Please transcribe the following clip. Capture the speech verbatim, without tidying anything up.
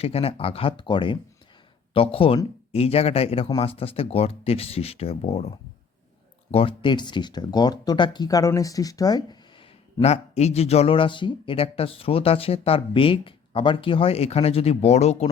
সেখানে আঘাত করে, তখন এই জায়গাটায় এরকম আস্তে আস্তে গর্তের সৃষ্টি হয়, বড় গর্তের সৃষ্টি হয়। গর্তটা কী কারণে সৃষ্টি হয় না, এই যে জলরাশি, এর একটা স্রোত আছে, তার বেগ আবার কি হয়, এখানে যদি বড় কোনো